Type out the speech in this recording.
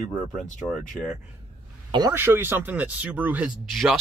Subaru Prince George here. I want to show you something that Subaru has just